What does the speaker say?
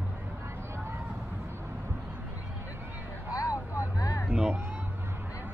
No.